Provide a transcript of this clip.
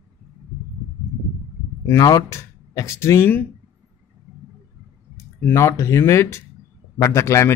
Not extreme, not humid, but the climate.